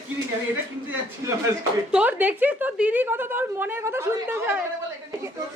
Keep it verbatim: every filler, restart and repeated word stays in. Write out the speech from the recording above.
কিনিনি, আমি এটা কিনতে যাচ্ছিলাম আজকে। তোর দেখছিস তোর দিদি কত তোর মনের কথা শুনতে যায়।